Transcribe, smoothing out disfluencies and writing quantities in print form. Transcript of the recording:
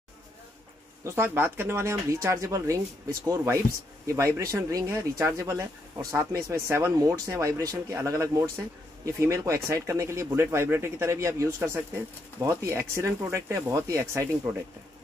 दोस्तों आज बात करने वाले हैं हम rechargeable ring score vibes. ये वाइब्रेशन रिंग है, रिचार्जेबल है और साथ में इसमें 7 मोड्स हैं वाइब्रेशन के, अलग अलग मोड्स हैं। ये फीमेल को एक्साइट करने के लिए बुलेट वाइब्रेटर की तरह भी आप यूज कर सकते हैं। बहुत ही एक्सीलेंट प्रोडक्ट है, बहुत ही एक्साइटिंग प्रोडक्ट है।